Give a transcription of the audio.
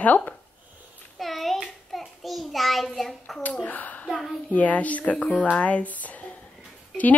Help? No, but these eyes are cool. Yeah, she's got cool eyes. Do you know